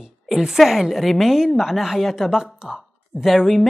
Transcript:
الفعل remain معناها يتبقى. The.